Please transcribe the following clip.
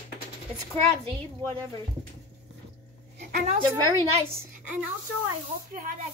It's crabs, eat whatever. And also, they're very nice. And also, I hope you had a